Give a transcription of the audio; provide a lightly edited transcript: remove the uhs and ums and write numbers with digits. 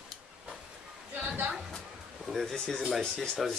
Jonathan? This is my sister's.